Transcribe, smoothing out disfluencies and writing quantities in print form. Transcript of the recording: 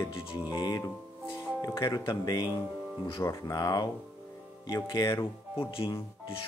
De dinheiro. Eu quero também um jornal e eu quero pudim de